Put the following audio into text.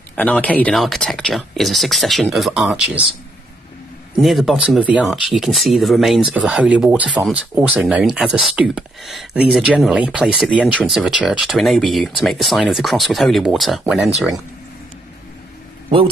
An arcade in architecture is a succession of arches. Near the bottom of the arch you can see the remains of a holy water font, also known as a stoup. These are generally placed at the entrance of a church to enable you to make the sign of the cross with holy water when entering. Will